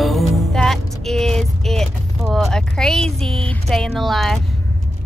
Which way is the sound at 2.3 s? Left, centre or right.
Centre.